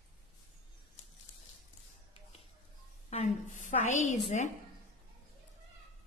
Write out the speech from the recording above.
And phi is a